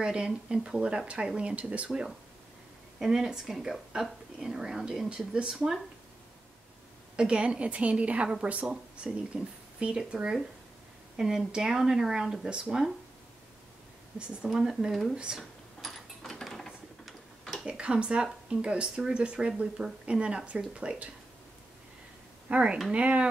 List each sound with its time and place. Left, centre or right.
0.0 s speech: centre
1.9 s speech: centre
7.2 s a woman's voice: centre
14.1 s speech: centre
15.3 s a sound: centre
17.6 s speech: centre
22.5 s a woman's voice: centre